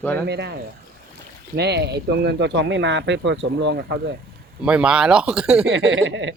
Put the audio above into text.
ตัวนั้น ไม่ได้เหรอแน่ไอตัวเงินตัวทองไม่มาไปผสมรวมกับเขาด้วย ไม่มาหรอก